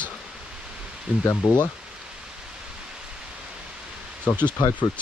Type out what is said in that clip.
In Dambulla. So I've just paid for a